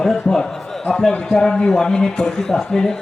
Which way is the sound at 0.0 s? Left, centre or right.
Centre.